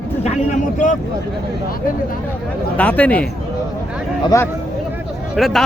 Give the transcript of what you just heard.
জানি না মতো। দাঁতে নে। আবার। এটা।